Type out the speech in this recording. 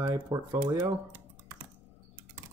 Portfolio.